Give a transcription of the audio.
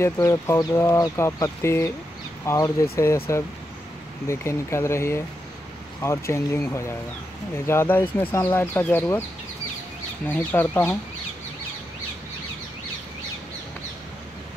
तो ये पौधा का पत्ती और जैसे ये सब देखिए निकल रही है और चेंजिंग हो जाएगा। ये ज़्यादा इसमें सनलाइट का ज़रूरत नहीं पड़ता है।